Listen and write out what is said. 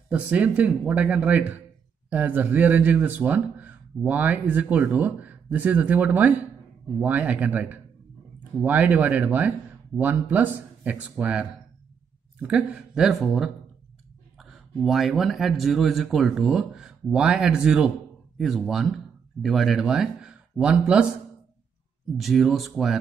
The same thing what I can write as rearranging this one, y is equal to, this is nothing but my y, I can write y divided by 1 plus x square. Okay, therefore y1 at 0 is equal to y at 0 is 1 divided by 1 plus 0 square.